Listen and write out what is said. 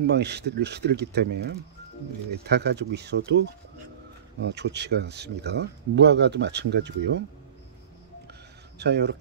금방 시들기 때문에 다 가지고 있어도 좋지가 않습니다. 무화과도 마찬가지고요. 자, 이렇게.